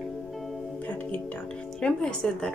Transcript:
Pat it down. Remember I said that